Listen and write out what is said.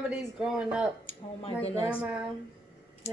These growing up. Oh my goodness. Grandma.